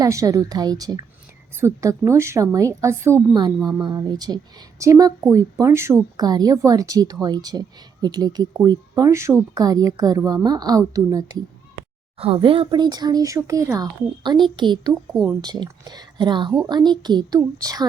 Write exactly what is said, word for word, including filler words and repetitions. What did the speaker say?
શરૂ થાય છે. સૂતકનો સમય અશુભ માનવામાં આવે છે, જેમાં કોઈ પણ શુભ કાર્ય વર્જિત હોય છે, એટલે કે કોઈ પણ શુભ કાર્ય કરવામાં આવતું નથી. હવે આપણે જાણીશું કે રાહુ અને કેતુ કોણ છે. રાહુ અને કેતુ.